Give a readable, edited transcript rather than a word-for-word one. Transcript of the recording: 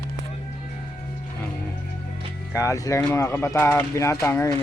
Kaalis lang ng mga kabataan, binata ngayon.